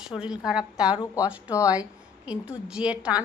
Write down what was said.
শরীর খারাপ তারও কষ্ট হয়, কিন্তু যে টান।